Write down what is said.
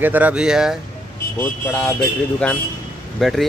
के तरफ भी है बहुत बड़ा बैटरी दुकान, बैटरी।